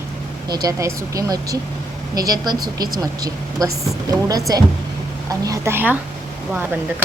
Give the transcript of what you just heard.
ह्याच्यात आहे सुकी मच्छी, ह्याच्यात पण सुकीच मच्छी, बस एवढंच आहे. आणि आता ह्या बंद.